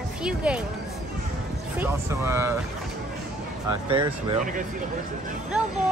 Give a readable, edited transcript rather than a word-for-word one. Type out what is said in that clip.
A few games. There's also a Ferris wheel. No.